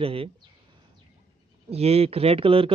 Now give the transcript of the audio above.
रहे। ये एक रेड कलर का।